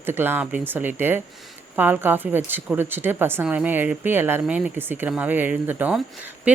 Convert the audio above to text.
எடுத்துக்கலாம் அப்படின்னு சொல்லிட்டு பால் காஃபி வச்சு குடிச்சிட்டு பசங்களையுமே எழுப்பி எல்லாருமே இன்றைக்கி சீக்கிரமாகவே எழுந்துட்டோம்.